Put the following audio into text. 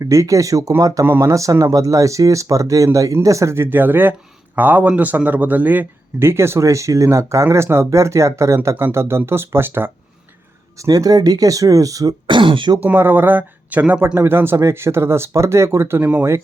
ಡಿ.ಕೆ. ಶಿವಕುಮಾರ್ ತಮ್ಮ ಮನಸ್ಸನ್ನು ಬದಲಾಯಿಸಿ ಸ್ಪರ್ಧೆಯಿಂದ ಹಿಂದೆ ಸರಿದಿದ್ದೇ ಆದರೆ, ಆ ಒಂದು ಸಂದರ್ಭದಲ್ಲಿ ಡಿ.ಕೆ. ಸುರೇಶ್ ಇಲ್ಲಿನ ಕಾಂಗ್ರೆಸ್ನ ಅಭ್ಯರ್ಥಿ ಆಗ್ತಾರೆ ಅಂತಕ್ಕಂಥದ್ದಂತೂ ಸ್ಪಷ್ಟ. ಸ್ನೇಹಿತರೆ, ಡಿ.ಕೆ. ಶಿವಕುಮಾರ್ ಅವರ ಚನ್ನಪಟ್ಟಣ ವಿಧಾನಸಭೆ ಕ್ಷೇತ್ರದ ಸ್ಪರ್ಧೆಯ ಕುರಿತು ನಿಮ್ಮ ವೈಯಕ್ತಿಕ.